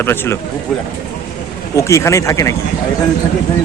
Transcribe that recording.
ছিল। ও কি এখানেই থাকে নাকি? এখানে থাকে, এখানে।